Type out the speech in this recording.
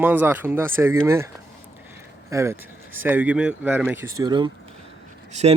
Zaman zarfında sevgimi vermek istiyorum. Seni.